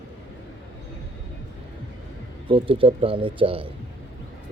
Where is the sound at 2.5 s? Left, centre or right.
Right.